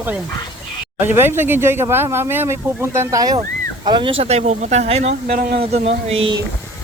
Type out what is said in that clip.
Kayo. Ay, babes, nag-enjoy ka ba? Mamaya may pupuntahan tayo. Alam niyo saan tayo pupunta? Ayun, no? Meron ano doon, no? May